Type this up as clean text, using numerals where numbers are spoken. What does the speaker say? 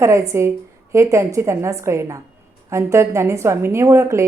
करायचे हे त्यांचे त्यांनाच कळेना. अंतर्ज्ञानी स्वामींनी ओळखले.